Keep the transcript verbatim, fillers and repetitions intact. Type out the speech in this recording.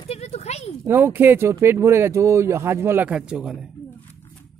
না, ও খেয়েছে, ওর পেট ভরে গেছে, ও হাজমোলা খাচ্ছে ওখানে।